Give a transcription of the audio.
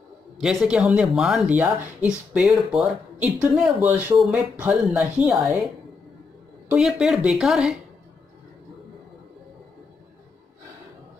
जैसे कि हमने मान लिया इस पेड़ पर इतने वर्षों में फल नहीं आए तो ये पेड़ बेकार है।